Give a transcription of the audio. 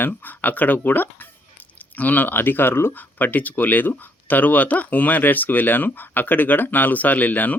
అక్కడ కూడా ఉన్న అధికారులు పట్టించుకోలేదు. తరువాత హ్యూమన్ రైట్స్కి వెళ్ళాను. అక్కడికి కూడా 4 సార్లు వెళ్ళాను.